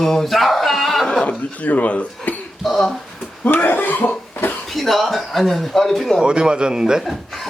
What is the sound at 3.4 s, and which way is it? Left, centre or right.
Speech, left.